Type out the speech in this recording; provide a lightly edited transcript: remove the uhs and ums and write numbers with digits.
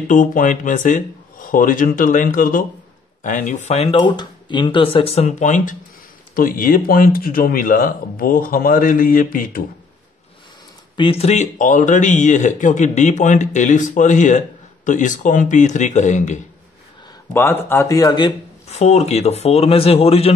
2 point में से horizontal line कर दो and you find out intersection point. तो ये पॉइंट जो मिला वो हमारे लिए P2। P3 already ये है क्योंकि D point ellipse पर ही है, तो इसको हम P3 कहेंगे। बात आती है आगे 4 की, तो 4 में से हॉरिजॉन्टल।